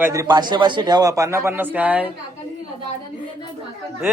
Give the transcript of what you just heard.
काहीतरी 500 500 ठेवा, 50 50 काय.